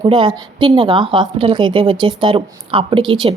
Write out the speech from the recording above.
కూడా తిన్నగా హాస్పిటల్కి అయితే వచ్చేస్తారు. అప్పటికి.